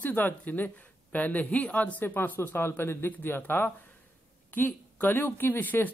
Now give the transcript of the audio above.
तुलसीदास जी ने पहले ही आज से 500 साल पहले लिख दिया था कि कलयुग की विशेष।